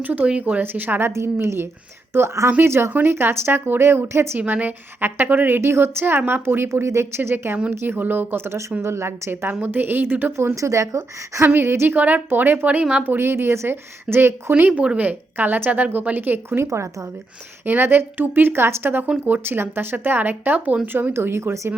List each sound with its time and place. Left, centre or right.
0.0 s a woman's voice: centre
4.4 s a woman's voice: right
13.1 s speech: right
14.8 s a woman's voice: centre
16.6 s speech: right
17.7 s a woman's voice: right